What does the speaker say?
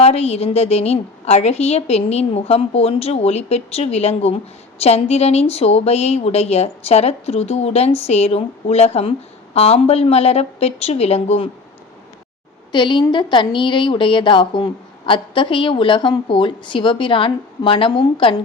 இருந்ததெனின் அழகிய பெண்ணின் முகம் போன்று ஒளி பெற்று விளங்கும் சந்திரனின் சோபையை உடைய சரத்ருதுவுடன் சேரும் உலகம் ஆம்பல் மலரப் பெற்று விளங்கும். தெளிந்த தண்ணீரையுடையதாகும். அத்தகைய உலகம் போல் சிவபிரான் மனமும்.